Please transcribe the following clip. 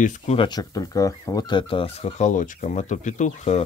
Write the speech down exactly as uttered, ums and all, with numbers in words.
Из курочек только вот это с хохолочком. А то петух.